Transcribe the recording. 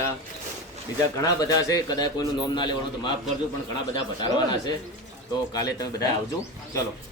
બીજા ઘણા બધા છે, કદાચ કોઈનું નામ ના લેવાનું તો માફ કરજો, પણ ઘણા બધા પધારવાના છે. તો કાલે તમે બધા આવજો. ચલો.